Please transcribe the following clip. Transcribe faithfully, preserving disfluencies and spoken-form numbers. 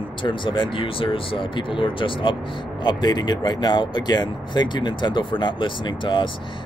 terms of end users, uh, people who are just up updating it right now. Again, thank you, Nintendo, for not listening to us.